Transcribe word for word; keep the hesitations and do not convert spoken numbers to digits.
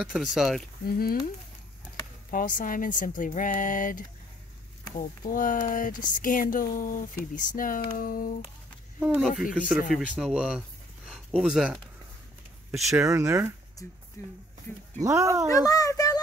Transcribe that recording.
To the side. Mm-hmm. Paul Simon, Simply Red, Cold Blood, Scandal, Phoebe Snow. I don't know if you consider Phoebe Snow. Phoebe Snow. Uh, what was that? Is Sharon there? Do, do, do, do. Live. They're live. They're live.